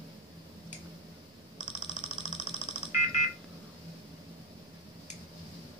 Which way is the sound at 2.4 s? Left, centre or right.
Left.